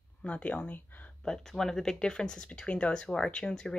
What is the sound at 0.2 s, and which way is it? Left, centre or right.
Speech, left.